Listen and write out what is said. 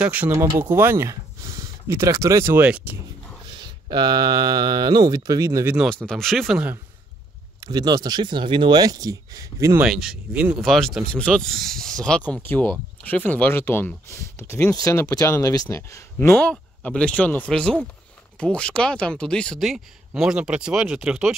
Так, що нема блокування, і тракторець легкий. Ну, відповідно, відносно там шифенга. Відносно шифенга він легкий, він менший. Він важить там 700 з гаком кіло. Шифенг важить тонну. Тобто він все не потягне навісне. Но облегчену фрезу, плужка там туди-сюди можна працювати вже трьохточкою.